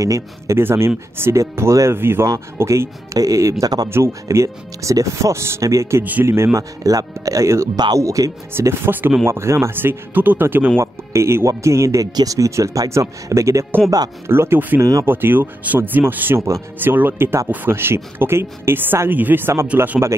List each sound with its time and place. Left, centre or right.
0.0 s speech: right
0.6 s a woman's voice: right
2.3 s a woman's voice: right
6.8 s speech: right
7.7 s speech: right
8.0 s speech: right
8.5 s a woman's voice: right
10.8 s speech: right
13.8 s speech: right
14.2 s a woman's voice: right